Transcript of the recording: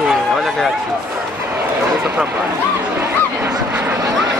Olha a gaiatice. Cabeça pra baixo.